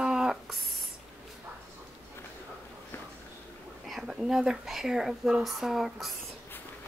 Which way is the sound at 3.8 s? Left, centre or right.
Centre.